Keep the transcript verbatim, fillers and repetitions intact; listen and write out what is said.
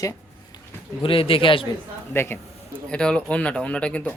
ঘুরে দেখে আসবেন। দেখেন, এটা হলো ওড়নাটা, ওড়নাটা কিন্তু।